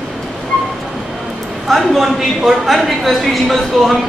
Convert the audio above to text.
Unwanted और अनरिक्वेस्टेड emails को हम।